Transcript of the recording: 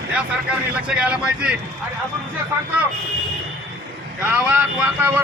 या सरकारने लक्ष घ्यायला पाहिजे. आणि अजून विषय सांगतो, गावात वातावरण.